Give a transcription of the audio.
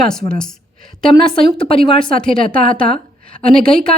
50 વર્ષ, તેમના સંયુક્ત પરિવાર સાથે રહેતા હતા અને ગઈકાલે.